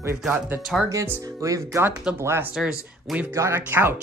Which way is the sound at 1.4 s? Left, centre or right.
Right.